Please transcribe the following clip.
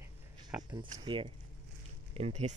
happens here in this.